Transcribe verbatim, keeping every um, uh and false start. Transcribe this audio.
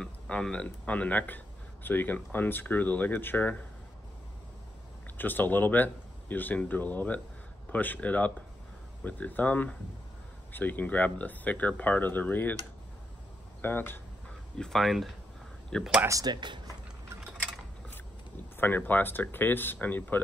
On the, on the neck, so you can unscrew the ligature just a little bit. You just need to do a little bit. Push it up with your thumb so you can grab the thicker part of the reed. That you find your plastic, find your plastic case, and you put